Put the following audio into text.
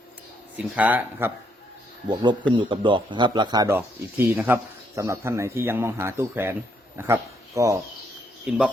สินค้านะครับ บวกลบขึ้นอยู่กับดอกนะครับ ราคาดอกอีกทีนะครับสำหรับท่านไหนที่ยังมองหาตู้แขวนนะครับ ก็ inbox.